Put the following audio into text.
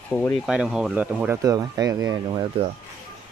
Cụ đi quay đồng hồ một lượt, đồng hồ treo tường ấy. Đây là cái đồng hồ treo tường.